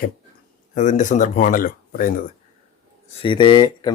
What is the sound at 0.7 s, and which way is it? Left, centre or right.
Speech, left.